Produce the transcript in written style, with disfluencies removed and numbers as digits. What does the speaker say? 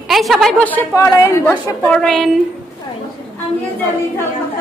এই সবাই বসে পড়েন, বসে পড়েন। আমিও জানি।